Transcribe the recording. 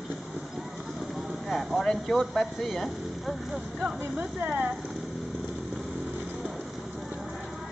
Yeah, orange juice, Pepsi, huh? Got me mud there.